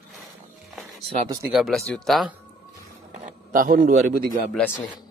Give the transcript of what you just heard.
113 juta tahun 2013 nih.